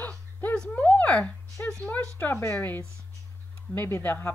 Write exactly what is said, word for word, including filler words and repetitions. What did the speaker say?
There's more! There's more strawberries. Maybe they'll have